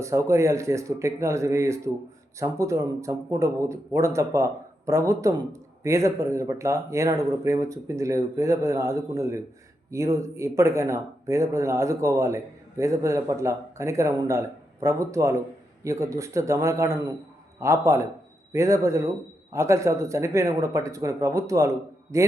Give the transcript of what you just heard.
సౌకర్యాలు చేస్తూ, టెక్నాలజీ వేయిస్తూ చంపుకుంటూ పోవడం తప్ప ప్రభుత్వం పేద ప్రజల పట్ల ఏనాడు కూడా ప్రేమ చూపింది లేదు, పేద ప్రజలను ఆదుకున్నది లేదు. ఈరోజు ఎప్పటికైనా పేద ప్రజలను ఆదుకోవాలి, పేద ప్రజల పట్ల కనికరం ఉండాలి. ప్రభుత్వాలు ఈ యొక్క దుష్ట దమనకాండను ఆపాలి. పేద ప్రజలు ఆకలి చావుతో చనిపోయినా కూడా పట్టించుకునే ప్రభుత్వాలు.